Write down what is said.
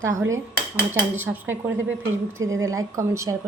তাহলে আমার চ্যানেলটি সাবস্ক্রাইব করে দেবে, ফেসবুক থেকে দেখলে like, comment, share করে।